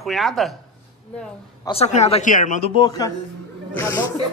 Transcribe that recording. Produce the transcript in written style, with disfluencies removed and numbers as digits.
Cunhada? Não. Olha sua cunhada aqui, a irmã do Boca.